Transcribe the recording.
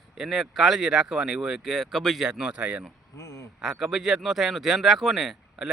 એને કાળજી રાખવાની હોય કે કબજિયાત ન થાય એનું. આ કબજિયાત ન થાય એનું ધ્યાન રાખો ને. એટલે.